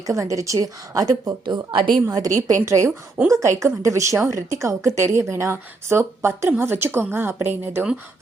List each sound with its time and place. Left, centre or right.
0.0 s a woman's voice: right
2.0 s a woman's voice: right